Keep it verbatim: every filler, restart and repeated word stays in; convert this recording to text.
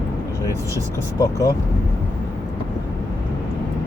Że jest wszystko spoko.